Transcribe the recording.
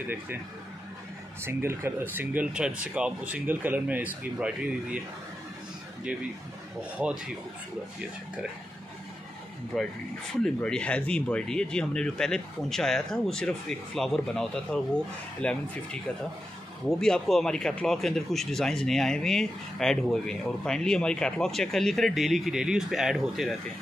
देखते हैं, single colour, single thread से काम, सिंगल कलर में इसकी एम्ब्रॉयडरी हुई हुई है। ये भी बहुत ही खूबसूरत, ये चेक करें, embroidery, full embroidery, heavy embroidery है जी। हमने जो पहले पोंचा आया था वो सिर्फ एक फ्लावर बना होता था और वो 1150 का था। वो भी आपको हमारी कैटलॉग के अंदर कुछ डिज़ाइन नए आए हुए हैं, ऐड हुए हुए हैं। और फाइनली हमारी कैटलॉग चेक कर ली करें, डेली की डेली उस पर ऐड होते रहते हैं।